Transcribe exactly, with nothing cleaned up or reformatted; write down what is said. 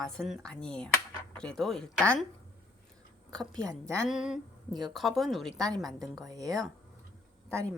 맛은 아니에요. 그래도 일단 커피 한 잔. 이거 컵은 우리 딸이 만든 거예요. 딸이.